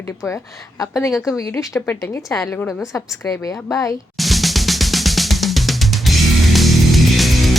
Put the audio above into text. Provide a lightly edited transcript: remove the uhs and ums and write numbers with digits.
പോയാൽ. അപ്പോൾ നിങ്ങൾക്ക് വീഡിയോ ഇഷ്ടപ്പെട്ടെങ്കിൽ ചാനൽ കൂടെ ഒന്ന് സബ്സ്ക്രൈബ് ചെയ്യുക. ബൈ.